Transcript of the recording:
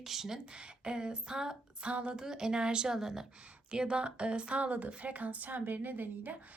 Kişinin sağladığı enerji alanı ya da sağladığı frekans çemberi nedeniyle.